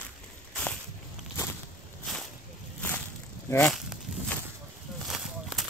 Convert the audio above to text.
Yeah.